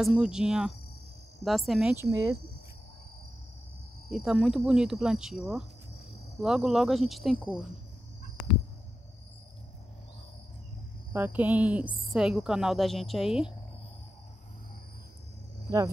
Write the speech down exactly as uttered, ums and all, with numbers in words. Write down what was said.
As mudinhas da semente mesmo. E tá muito bonito o plantio, ó. Logo, logo a gente tem couve. Pra quem segue o canal da gente aí, pra ver.